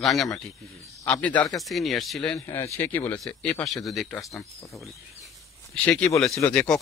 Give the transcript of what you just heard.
রাঙ্গামাটি। আপনি যার কাছ থেকে নিয়ে এসেছিলেন সে কি বলেছে? এই পাশে যদি একটু আসতাম কথা বলি, সে কি বলেছিল যে কখন?